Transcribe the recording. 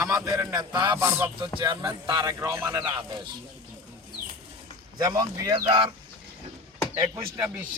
আমাদের নেতা ভারপ্রাপ্ত চেয়ারম্যান তারেক রহমানের আদেশ, যেমন 2021 না 20।